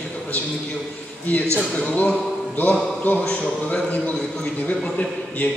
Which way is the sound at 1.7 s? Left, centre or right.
Left.